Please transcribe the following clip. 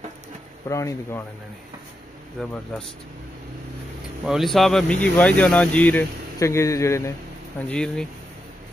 پرانی دکان ہے انہاں نی، زبردست۔ مولوی صاحب، میکی بائی دیو نا انجیر چنگے جے جیڑے نے، انجیر نہیں۔